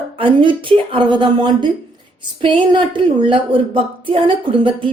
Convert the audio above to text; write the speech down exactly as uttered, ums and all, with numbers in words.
அஞ்சூற்றி அறுபதாம் ஆண்டு ஸ்பெயின் நாட்டில் உள்ள ஒரு பக்தியான குடும்பத்தில்.